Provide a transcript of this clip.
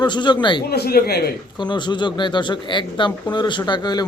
কোনো সুযোগ নাই, কোনো সুযোগ নাই ভাই, কোনো সুযোগ নাই দর্শক, একদম 1500 টাকা হলে।